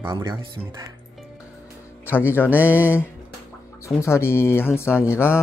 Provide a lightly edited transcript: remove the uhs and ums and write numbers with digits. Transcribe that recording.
마무리하겠습니다. 자기 전에 송사리 한 쌍이랑.